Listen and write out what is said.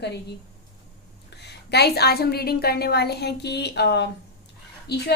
करेगी। गाइज आज हम रीडिंग करने वाले हैं कि ईश्वर।